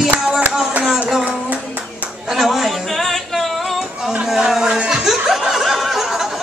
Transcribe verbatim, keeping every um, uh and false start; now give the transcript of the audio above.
Hour all night long. I know I am. All night long. All night.